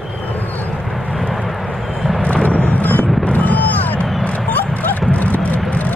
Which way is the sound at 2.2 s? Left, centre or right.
Left.